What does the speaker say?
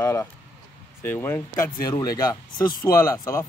Voilà. C'est au moins 4-0, les gars. Ce soir-là, ça va.